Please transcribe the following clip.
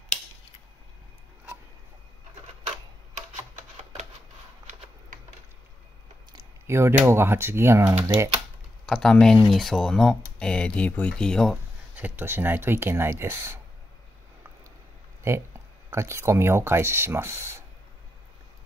容量が8ギガなので、片面2層の DVD をセットしないといけないです。で、書き込みを開始します。